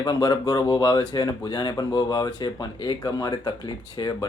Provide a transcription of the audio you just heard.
પણ બરફ ગોળો બહુ ભાવે છે અને પૂજાને પણ બહુ ભાવે છે, પણ એક અમારે તકલીફ છે.